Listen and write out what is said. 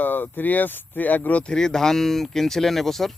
3S agro 3 ধান কিনছিলেন এবছর?